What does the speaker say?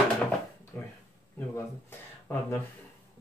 Ой, не влазит. Ладно.